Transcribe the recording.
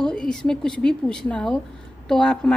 इसमें कुछ भी पूछना हो तो आप हमारे।